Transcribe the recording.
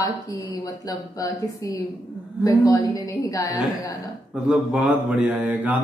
कि मतलब किसी बंगाली ने नहीं गाया है गाना। मतलब बहुत बढ़िया है गाना।